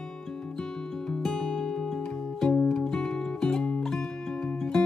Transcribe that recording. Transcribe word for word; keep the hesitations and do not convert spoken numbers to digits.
(no speech)